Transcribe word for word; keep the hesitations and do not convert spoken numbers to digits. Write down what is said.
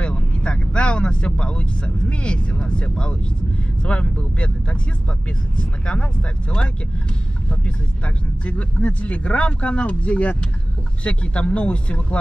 И тогда у нас все получится. Вместе у нас все получится. С вами был Бедный Таксист. Подписывайтесь на канал, ставьте лайки. Подписывайтесь также на телеграм-канал, где я всякие там новости выкладываю.